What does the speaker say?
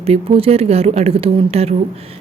పూజారి గారు అడుగుతూ ఉంటారు.